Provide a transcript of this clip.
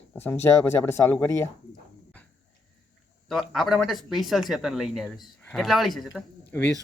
તો સમજી આવે પછી આપણે ચાલુ કરીએ. તો આપણા માટે સ્પેશિયલ ચેતન લઈને આવીશ. કેટલા વાળી છે ચેતન? 20.